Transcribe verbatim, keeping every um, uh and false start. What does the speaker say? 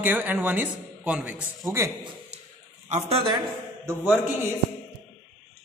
And one is convex. Okay. After that, the working is.